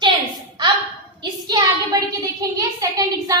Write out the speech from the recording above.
Tense. अब इसके आगे बढ़ के देखेंगे सेकंड एग्जाम्पल।